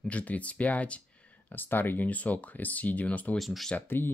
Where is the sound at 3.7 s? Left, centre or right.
Left.